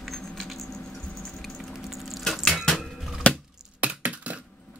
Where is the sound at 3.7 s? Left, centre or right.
Right.